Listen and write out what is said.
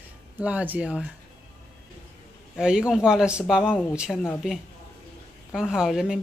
辣椒啊，一共花了18.5万澳币，刚好人民币。